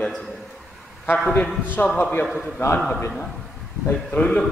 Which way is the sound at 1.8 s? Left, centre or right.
Left.